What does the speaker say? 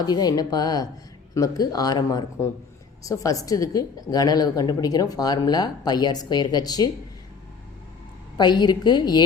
தான் என்னப்பா நமக்கு ஆரமாக இருக்கும். ஸோ ஃபஸ்ட்டு இதுக்கு கன அளவு கண்டுபிடிக்கிறோம். Formula pi r square h. Pi இருக்குது.